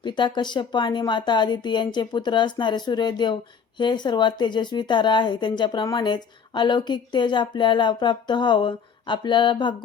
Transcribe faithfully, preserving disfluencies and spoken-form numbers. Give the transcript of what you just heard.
पिता कश्यप आणि माता अदिती यांचे पुत्र असणारे सूर्यदेव हे सर्वात तेजस्वी तारा आहे. त्यांच्याप्रमाणेच अलौकिक तेज आपल्याला प्राप्त व्हावं, आपल्याला भाग्य.